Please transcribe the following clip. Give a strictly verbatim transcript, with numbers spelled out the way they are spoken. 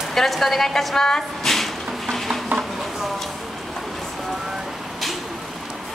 よろしくお願いいたします。